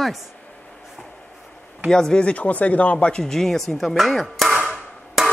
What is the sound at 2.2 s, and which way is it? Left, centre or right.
Speech, left.